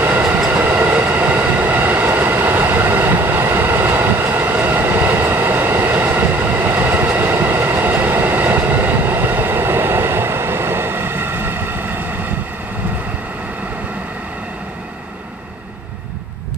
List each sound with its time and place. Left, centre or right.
0.0 s train: right